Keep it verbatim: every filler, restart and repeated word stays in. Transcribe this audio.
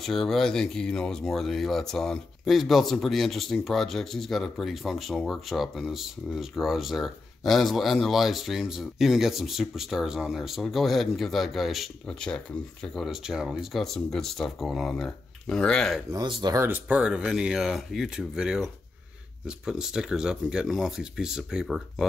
Sure, but I think he knows more than he lets on. But he's built some pretty interesting projects. He's got a pretty functional workshop in his, in his garage there. And, his, and their live streams, and even get some superstars on there. So go ahead and give that guy a, a check and check out his channel. He's got some good stuff going on there. All right, now this is the hardest part of any uh, YouTube video, is putting stickers up and getting them off these pieces of paper. Well,